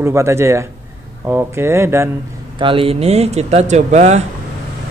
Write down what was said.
watt aja ya. Oke, dan kali ini kita coba.